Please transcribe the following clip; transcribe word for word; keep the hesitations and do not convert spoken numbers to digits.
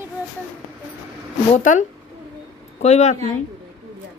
बोतल कोई बात नहीं।